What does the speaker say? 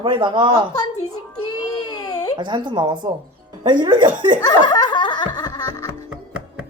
빨리 나가. 막판 뒤집기. 아직 한 턴 남았어. 아, 이런 게 어디야?